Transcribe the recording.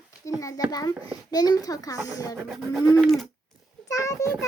Yine de ben benim tokam diyorum.